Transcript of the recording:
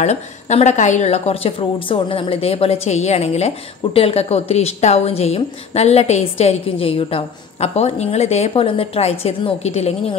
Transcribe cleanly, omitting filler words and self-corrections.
നമ്മുടെ കയ്യിലുള്ള കുറച്ച് ഫ്രൂട്ട്സ് കൊണ്ട് നമ്മൾ ഇതേപോലെ ചെയ്യുകയാണെങ്കിൽ കുട്ടികൾക്കൊക്കെ ഒത്തിരി ഇഷ്ടമാവുകയും ചെയ്യും, നല്ല ടേസ്റ്റ് ആയിരിക്കും ചെയ്യും കേട്ടോ. അപ്പോൾ നിങ്ങൾ ഇതേപോലെ ഒന്ന് ട്രൈ ചെയ്ത് നോക്കിയിട്ടില്ലെങ്കിൽ നിങ്ങൾ